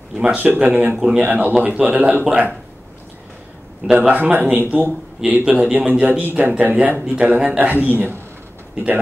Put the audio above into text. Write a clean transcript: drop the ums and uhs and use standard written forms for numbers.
Dimaksudkan dengan kurniaan Allah itu adalah Al-Quran. Dan rahmatnya itu, iaitulah dia menjadikan kalian di kalangan ahlinya, di kalangan